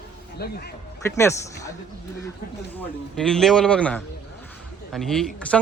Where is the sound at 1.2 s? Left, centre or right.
Centre.